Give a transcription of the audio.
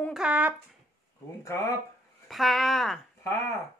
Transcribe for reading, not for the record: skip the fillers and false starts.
งครับ คุณครับ พา พา